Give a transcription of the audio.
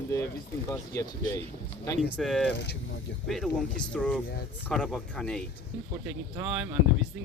Visiting us here today. Thanks a very long history of Karabakh Khanate. For taking time and visiting.